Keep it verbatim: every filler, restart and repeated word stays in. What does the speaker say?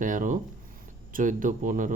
তেরো, চোদ্দো, পনেরো।